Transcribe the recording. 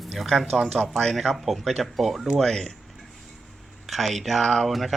เดี๋ยวขั้นตอนต่อไปนะครับ ผมก็จะโปะด้วย ไข่ดาวนะครั